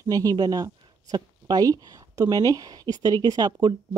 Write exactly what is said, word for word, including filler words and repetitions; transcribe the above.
नहीं बना सक पाई। तो मैंने इस तरीके से आपको।